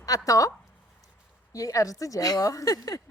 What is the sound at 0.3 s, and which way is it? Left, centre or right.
Speech, left.